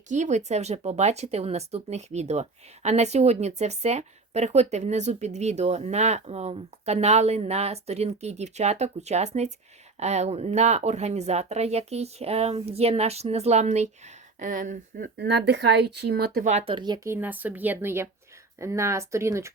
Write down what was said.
Ви це вже побачите у наступних відео. А на сьогодні це все. Переходьте внизу під відео на канали, на сторінки дівчаток, учасниць, на організатора, який є наш незламний надихаючий мотиватор, який нас об'єднує, на сторіночку.